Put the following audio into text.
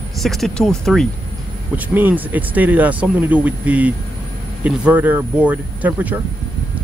62.3, which means it stated something to do with the inverter board temperature.